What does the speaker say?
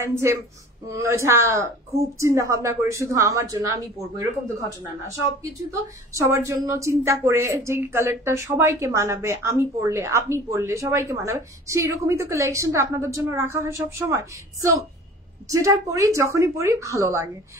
যে যা খুব চিন্তা ভাবনা করে শুধু আমার জন্য আমি পরবো, এরকম তো ঘটনা না। সবকিছু তো সবার জন্য চিন্তা করে, যে কালারটা সবাইকে মানাবে, আমি পরলে, আপনি পরলে সবাইকে মানাবে, সেই রকমই তো কালেকশনটা আপনাদের জন্য রাখা হয় সব সময়। সো যেটা পরি, যখনই পরি ভালো লাগে।